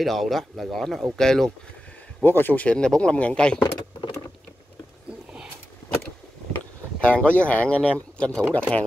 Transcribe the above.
Đồ đó là gõ nó ok luôn. Búa cao su xịn này 45.000 cây. Hàng có giới hạn anh em, tranh thủ đặt hàng.